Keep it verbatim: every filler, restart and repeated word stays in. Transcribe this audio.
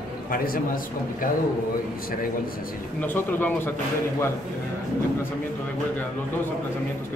¿Parece más complicado y será igual de sencillo? Nosotros vamos a atender igual el emplazamiento de huelga, los dos emplazamientos que